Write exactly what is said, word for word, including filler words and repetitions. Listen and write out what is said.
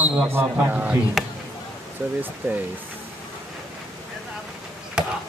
Service base.